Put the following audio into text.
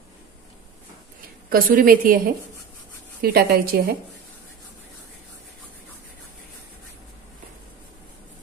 कसुरी मेथी आहे ती टाकायची आहे.